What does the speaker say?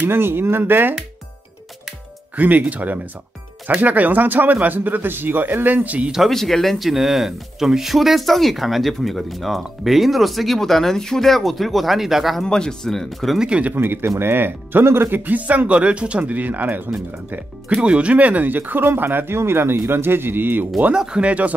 기능이 있는데 금액이 저렴해서. 사실 아까 영상 처음에도 말씀드렸듯이 이거 엘렌치, 이 접이식 엘렌치는 좀 휴대성이 강한 제품이거든요. 메인으로 쓰기보다는 휴대하고 들고 다니다가 한 번씩 쓰는 그런 느낌의 제품이기 때문에 저는 그렇게 비싼 거를 추천드리진 않아요, 손님들한테. 그리고 요즘에는 이제 크롬 바나디움이라는 이런 재질이 워낙 흔해져서